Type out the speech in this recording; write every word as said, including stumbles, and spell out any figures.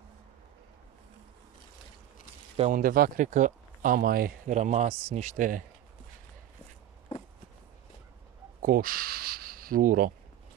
Pe undeva cred că a mai rămas niște coșuro.